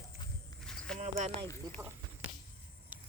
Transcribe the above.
Sa mga danay, di ba?